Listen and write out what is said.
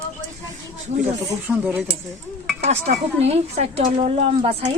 পিঠা তো খুব সুন্দর হইতেছে। পাঁচটা খুপনি, চারটা হলো লম্বা সাইজ।